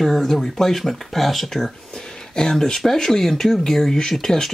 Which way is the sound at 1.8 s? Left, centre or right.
Centre.